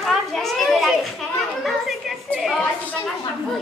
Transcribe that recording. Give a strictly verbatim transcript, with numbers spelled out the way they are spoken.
J'ai acheté de la crème. C'est cassé. Oh, c'est pas grave.